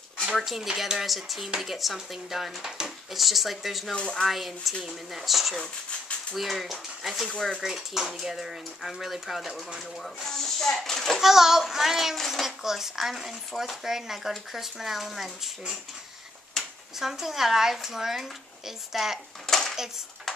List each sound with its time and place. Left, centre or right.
0.4 s speech: centre
3.9 s speech: left
4.3 s speech: centre
10.0 s speech: centre
11.1 s speech: centre
16.6 s a sound: centre
17.0 s speech: centre
19.4 s dishes: centre